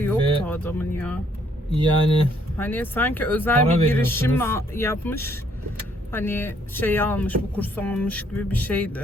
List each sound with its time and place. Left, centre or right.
0.4 s speech: centre
1.7 s speech: centre
2.6 s speech: centre